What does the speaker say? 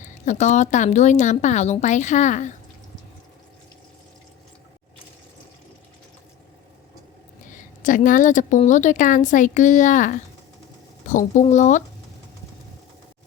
แล้วก็ตามด้วยน้ำเปล่าลงไปค่ะ จากนั้นเราจะปรุงรสโดยการใส่เกลือ ผงปรุงรส